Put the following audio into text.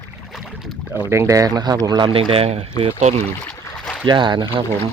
ออกแดงๆนะครับ ผมลำแดงๆคือต้น หญ้านะครับผม